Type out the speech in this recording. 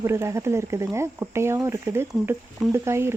ஒரு ரகத்தில் இருக்குதுங்க. குட்டையாகவும் இருக்குது, குண்டுக்காயும்.